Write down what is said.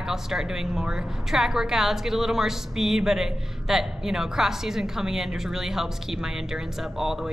I'll start doing more track workouts, get a little more speed, but that, you know, cross season coming in just really helps keep my endurance up all the way.